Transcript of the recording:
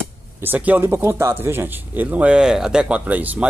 Esse aqui é o liba contato, viu, gente? Ele não é adequado para isso, mas